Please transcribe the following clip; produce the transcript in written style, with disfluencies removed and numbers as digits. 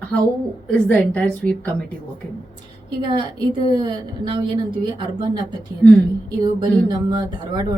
How is the entire SVEEP committee working? ಈಗ ಇದು ನಾವು ಏನಂತೀವಿ, ಅರ್ಬನ್ ಅಪತಿ ಅಂತೀವಿ. ಇದು ಬರೀ ನಮ್ಮ ಧಾರವಾಡ.